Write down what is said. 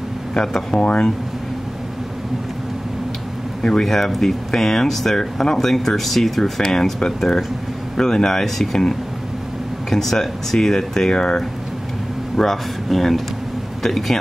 Got the horn. Here we have the fans. I don't think they're see-through fans, but they're really nice. You can see that they are rough and that you can't